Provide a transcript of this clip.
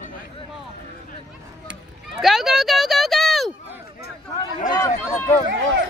Go, go, go, go, go! Go, you're up.